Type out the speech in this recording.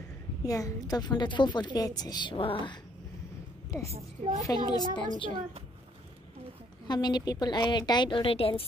Ja, 1245. Wow. Das Verlies Dungeon. How many people are died already and